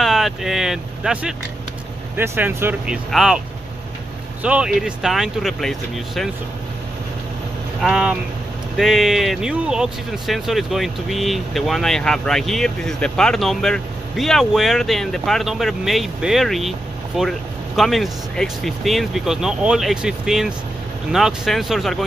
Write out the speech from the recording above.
And that's it. The sensor is out. So it is time to replace the new sensor. The new oxygen sensor is going to be the one I have right here. This is the part number. Be aware that the part number may vary for Cummins X15s, because not all X15s NOx sensors are going